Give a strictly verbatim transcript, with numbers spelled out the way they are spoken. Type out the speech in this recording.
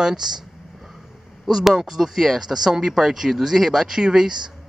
Os bancos do Fiesta são bipartidos e rebatíveis.